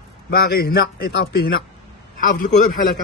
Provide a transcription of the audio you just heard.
باغي هنا يطابي هنا، حافظ الكود بحال هكا.